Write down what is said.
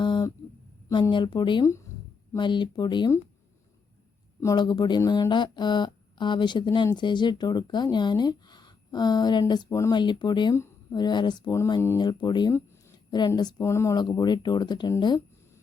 മഞ്ഞൾപ്പൊടിയും മല്ലിപ്പൊടിയും മുളക് പൊടിയും നിങ്ങളുടെ ആവശ്യത്തിനനുസരിച്ച് ഇട്ട് കൊടുക്കുക. ഞാൻ 2 സ്പൂൺ മല്ലിപ്പൊടിയും ഒരു അര സ്പൂൺ മഞ്ഞൾപ്പൊടിയും 2 സ്പൂൺ മുളക് പൊടി ഇട്ട് കൊടുത്തിട്ടുണ്ട്.